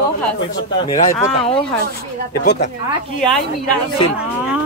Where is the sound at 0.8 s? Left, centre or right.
Left.